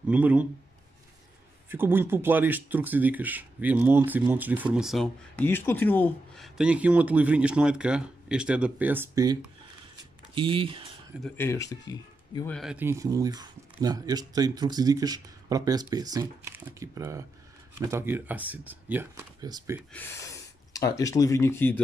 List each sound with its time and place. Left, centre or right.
0.1 s speech: centre
1.7 s speech: centre
11.2 s speech: centre
12.4 s speech: centre
19.9 s speech: centre